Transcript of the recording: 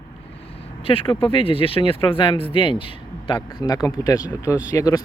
Ciężko powiedzieć, jeszcze nie sprawdzałem zdjęć tak na komputerze. To jak